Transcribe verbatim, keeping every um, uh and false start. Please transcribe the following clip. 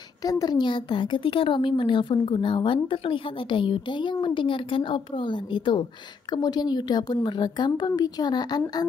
Dan ternyata ketika Romi menelpon Gunawan, terlihat ada Yuda yang mendengarkan obrolan itu. Kemudian Yuda pun merekam pembicaraan.